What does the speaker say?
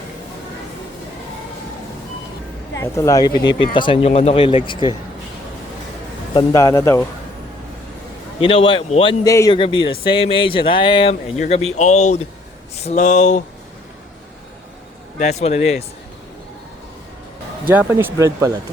Ito lagi pinipintasan yung ano kay legs ko eh. Tanda na daw. You know what? One day you're gonna be the same age that I am, and you're gonna be old, slow. That's what it is. Japanese bread pala to.